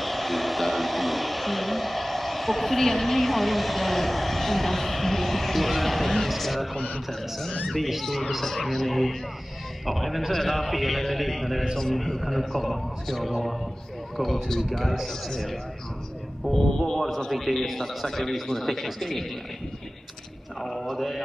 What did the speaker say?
Ut därifrån. Och föreningen har ju inte endast Den tekniska kompetensen, bistå besättningen i, ja, eventuella fel eller liknande som kan uppkomma. Ska jag vara go-to guy så att säga. Och vad var det som fick dig just att söka just den tekniska inriktningen? Ja, det